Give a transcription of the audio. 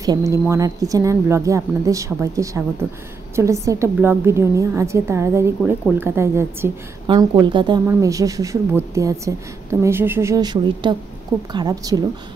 Family Monar kitchen and ব্লগে আপনাদের সবাইকে স্বাগত। চলে এসেছি একটা ব্লগ ভিডিও নিয়ে। আজকে তাড়াতাড়ি করে কলকাতায় যাচ্ছি, কারণ কলকাতায় আমার মেসো শ্বশুর ভর্তি আছে। তো মেসো শ্বশুরের শরীরটা খুব খারাপ ছিল।